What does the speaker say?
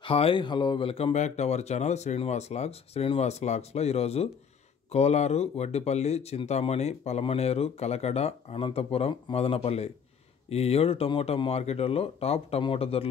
Hi hello welcome back to our channel Srinivas vlogs. Srinivas లాగ్స్లో ఈరోజు కోలారు, వడ్డిపల్లి, చింతామణి, పలమనేరు, కలకడ, అనంతపురం, మదనపల్లి ఈ 7 tomato మార్కెట్లలో top tomato ధరలు.